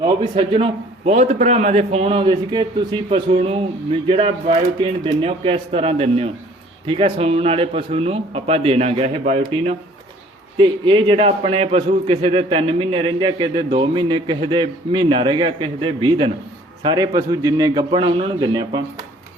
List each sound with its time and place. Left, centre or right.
0.0 s a man's voice: right